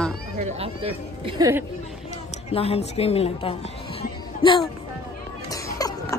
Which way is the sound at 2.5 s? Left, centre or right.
Centre.